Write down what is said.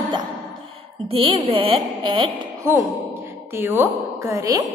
હતા. They were at home. તેઓ ઘરે.